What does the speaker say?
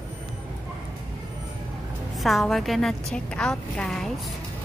So we're gonna check out, guys.